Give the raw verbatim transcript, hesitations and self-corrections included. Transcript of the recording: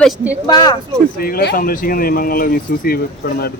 സ്ത്രീകളെ സംരക്ഷിക്കുന്ന നിയമങ്ങൾ മിസ്യൂസ് ചെയ്യപ്പെടുന്നതായിട്ട്.